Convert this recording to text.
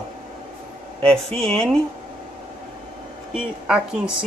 FN, e aqui em cima.